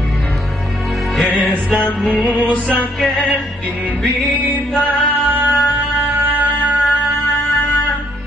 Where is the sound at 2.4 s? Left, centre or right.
Left.